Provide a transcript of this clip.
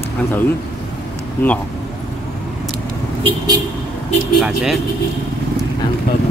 Ăn thử ngọt. Gà xét ăn thơm.